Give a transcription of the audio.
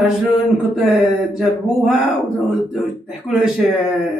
أرجو إنكم تجربوها وتحكوا لي إيش.